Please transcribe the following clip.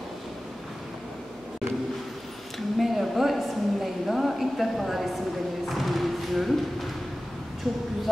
Merhaba, ismim Leyla. İlk defa resim galerisini geziyorum. Çok güzel.